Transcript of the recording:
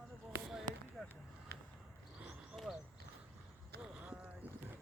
এইদিকে আসেন। ও ভাই, ও ভাই।